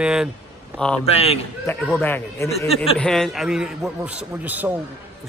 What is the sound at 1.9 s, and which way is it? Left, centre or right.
Speech, centre.